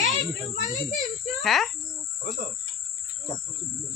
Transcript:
হ্যাঁ।